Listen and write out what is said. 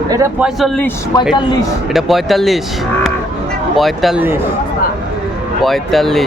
এটা 45, 45। এটা 45, 45, 45।